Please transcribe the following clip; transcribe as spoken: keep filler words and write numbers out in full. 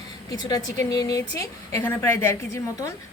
কিছুটা চিকেন নিয়ে নিয়েছি, এখানে প্রায় দেড় কেজির মতন।